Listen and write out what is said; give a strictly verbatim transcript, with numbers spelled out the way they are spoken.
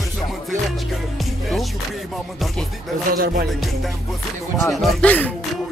Îți dau doar banii.